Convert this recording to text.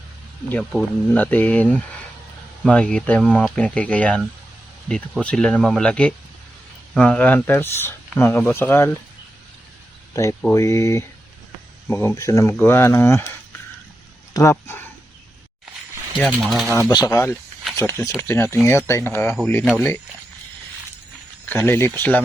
Diyan po natin makikita yung mga pinagkikayan. Dito po sila namamalagi. Mga ka-hunters, mga kabasakal. Tayo po ay mag-umpisa na magawa ng trap. Yan mga kabasakal. Sorte-sorte natin ngayon. Tayo nakakahuli na uli. Kalilipas lamang.